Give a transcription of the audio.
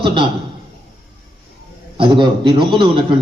అదిగో నీ రొమ్మున ఉన్నటువంటి.